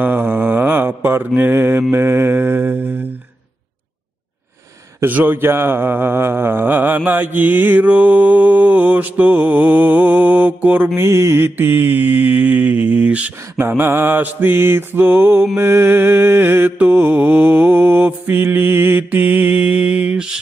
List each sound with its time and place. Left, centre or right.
0.0 s mantra: right
5.0 s speech: right
11.0 s speech: right
13.6 s speech: right; by 20.3 s centre